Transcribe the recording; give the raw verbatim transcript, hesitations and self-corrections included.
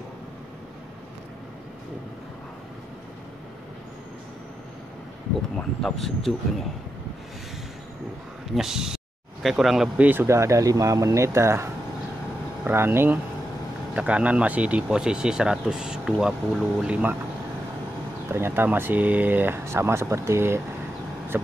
Uh, mantap, sejuk ini. Uh, nyes. Oke, kurang lebih sudah ada lima menit uh, running. Tekanan masih di posisi seratus dua puluh lima. Ternyata masih sama seperti.